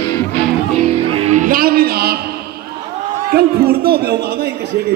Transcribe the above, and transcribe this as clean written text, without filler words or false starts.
Lamina kan phur tawk lo mah mah in ka hria kei.